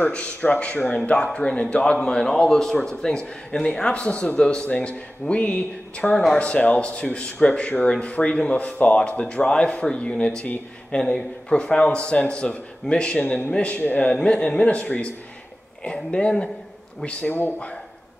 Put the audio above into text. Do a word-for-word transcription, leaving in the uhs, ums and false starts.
Church structure and doctrine and dogma and all those sorts of things. In the absence of those things, we turn ourselves to Scripture and freedom of thought, the drive for unity, and a profound sense of mission and mission uh, and ministries. And then we say, well,